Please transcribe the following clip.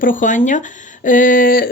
Прохання.